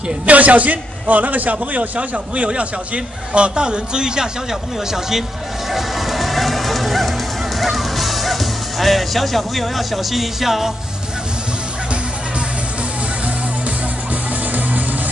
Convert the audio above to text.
要小心哦，那个小朋友，小小朋友要小心哦，大人注意一下，小小朋友小心。哎，小小朋友要小心一下哦。